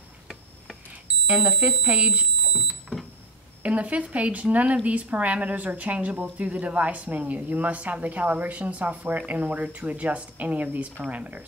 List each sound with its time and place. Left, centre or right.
1.0 s speech: right
3.6 s a woman's voice: right